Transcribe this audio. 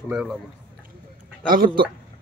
Lama. Agartala.